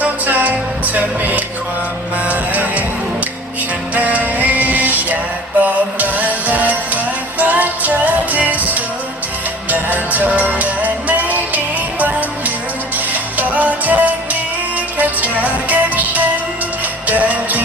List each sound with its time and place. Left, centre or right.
0.0 s music: right
3.9 s music: right
13.3 s music: right